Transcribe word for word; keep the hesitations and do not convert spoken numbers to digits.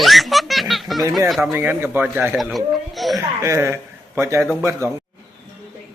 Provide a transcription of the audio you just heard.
ทำไมแม่ทำอย่างนั้นกับพอใจอะลูก เออพอใจต้องเบิ้ลสอง